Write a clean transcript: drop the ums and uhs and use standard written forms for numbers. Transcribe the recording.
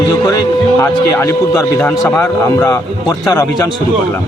পুজো করে আজকে আলিপুরদুয়ার বিধানসভার আমরা প্রচার অভিযান শুরু করলাম।